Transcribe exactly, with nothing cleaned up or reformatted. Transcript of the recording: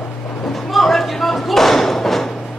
Come on, Ref, get him out the court.